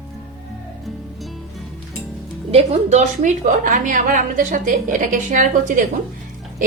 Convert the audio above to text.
দেখুন 10 মিনিট পর আমি আবার আপনাদের সাথে এটাকে শেয়ার করছি। দেখুন।